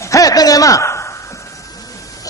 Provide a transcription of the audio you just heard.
ဟဲ့ သူငယ်မ။